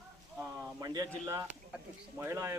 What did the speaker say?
ಮಂಡ್ಯ ಜಿಲ್ಲಾ ಮಹಿಳಾ.